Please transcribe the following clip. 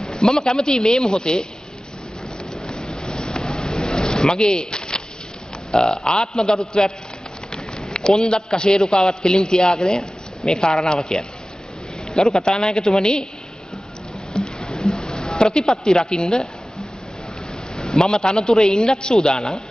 මම කැමතියි මේ මොහොතේ මගේ ආත්මගරුත්වයත් කොන්දත් කශේරුකාවත් කෙලින් තියාගෙන මේ කාරණාව කියන්න. ගරු කතානායකතුමනි, ප්‍රතිපත්ති රකින්න මම තනතුරේ ඉන්නත් සූදානම්.